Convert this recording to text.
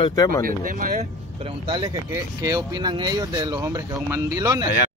El tema, niño. El tema es preguntarles que qué opinan ellos de los hombres que son mandilones.